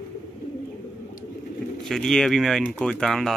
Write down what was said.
चलिए अभी मैं इनको दाना।